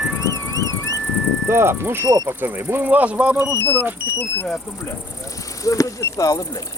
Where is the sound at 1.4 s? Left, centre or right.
Right.